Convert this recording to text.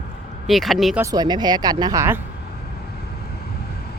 นี่คันนี้ก็สวยไม่แพ้กันนะคะ